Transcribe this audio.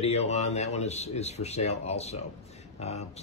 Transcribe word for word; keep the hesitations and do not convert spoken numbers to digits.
Video on that one is, is for sale also. Uh,